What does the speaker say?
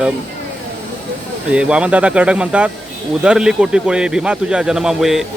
म्हणजे वामनदादा कर्डक म्हणतात, उधरली कोटी कोळे भीमा तुझ्या जन्मामुळे.